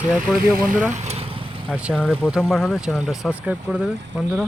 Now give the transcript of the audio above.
Share করে দিও বন্ধুরা। আর চ্যানেলে প্রথমবার হলে চ্যানেলটা সাবস্ক্রাইব করে দেবে বন্ধুরা।